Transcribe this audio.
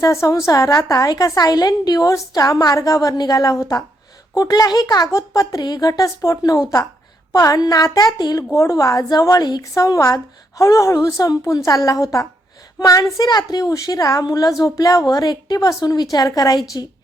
संसार आता एका सायलेंट डिवोर्सच्या मार्गावर निघाला होता. कुठलाही कागदपत्री घटस्फोट नव्हता, पण नात्यातील गोडवा, जवळीक, संवाद हळूहळू संपून चालला होता. मानसी रात्री उशिरा मुलं झोपल्यावर एकटी बसून विचार करायची.